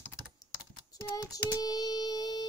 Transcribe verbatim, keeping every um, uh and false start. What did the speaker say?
Trzeci.